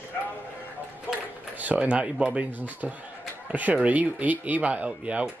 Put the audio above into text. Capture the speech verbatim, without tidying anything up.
Sorting out your bobbins and stuff. I'm sure he, he, he might help you out.